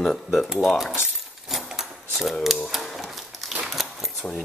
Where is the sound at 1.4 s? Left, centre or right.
Centre.